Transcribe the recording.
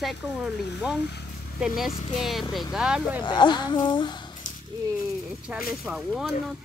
Con limón tenés que regarlo en verano y echarle su abono.